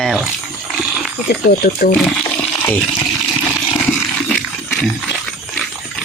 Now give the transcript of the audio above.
มีแต่ตัวโตๆ เอ้ย